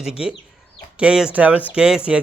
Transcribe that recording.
KS travels, KS.